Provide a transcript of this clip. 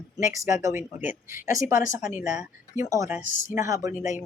Next gagawin ulit. Kasi para sa kanila, yung oras, hinahabol nila yung